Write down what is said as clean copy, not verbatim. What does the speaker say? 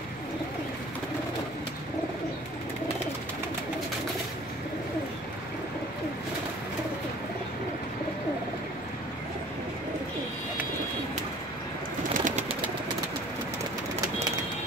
(no speech)